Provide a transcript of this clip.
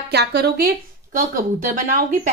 क्या करोगे, क कबूतर बनाओगे।